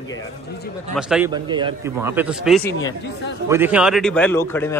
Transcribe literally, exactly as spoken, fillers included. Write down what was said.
मसला ये बन गया यार कि वहाँ पे तो स्पेस ही नहीं है। वो देखें, ऑलरेडी बाहर लोग खड़े हैं।